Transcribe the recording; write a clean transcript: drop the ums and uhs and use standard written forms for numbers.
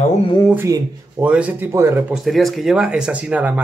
Un muffin o de ese tipo de reposterías que lleva, es así nada más.